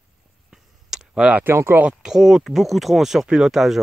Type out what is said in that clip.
Voilà, t'es encore trop, beaucoup trop en surpilotage,